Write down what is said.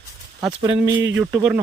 आजपर्यंत मी यूट्यूबर.